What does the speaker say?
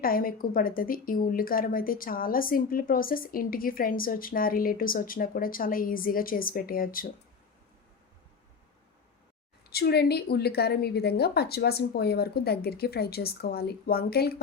Time ఎక్కువ పడుతుంది. ఈ ఉల్లికారం అయితే చాలా సింపుల్ ప్రాసెస్. ఇంటికి ఫ్రెండ్స్ వచ్చినా రిలేటివ్స్ వచ్చినా కూడా చాలా ఈజీగా చేసి పెట్టేయచ్చు. చూడండి, ఉల్లికారం ఈ విధంగా పచ్చివాసన పోయే వరకు దగ్గరికి ఫ్రై చేసుకోవాలి. వంకాయలకి.